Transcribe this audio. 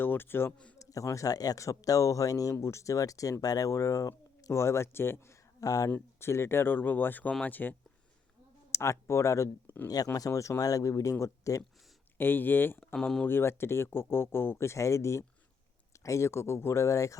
করছো, এখন এক সপ্তাহ হয়নি, বুঝতে পারছেন পায়রাগুলো ভয় পাচ্ছে। আর ছেলেটার অল্প বয়স কম আছে, 8 পর আরও এক মাসের মতো সময় লাগবে ব্রিডিং করতে। এই যে আমার মুরগির বাচ্চাটিকে কোকোকে ছাইড়ে দিই। এই যে কোকো ঘুরে বেড়ায়।